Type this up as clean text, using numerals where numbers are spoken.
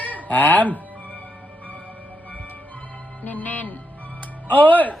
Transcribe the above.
แอม แน่น โอ้ย